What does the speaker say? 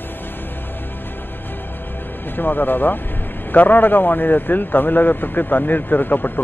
நிச்சயமாக ராதா, கர்நாடகா மாநிலத்தில் தமிழகத்திற்கு தண்ணீர் திறக்கப்பட்டுள்ளது.